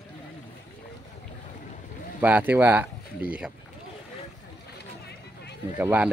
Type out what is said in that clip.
ปลาที่ว่าดีครับ นี่ก็หว่าน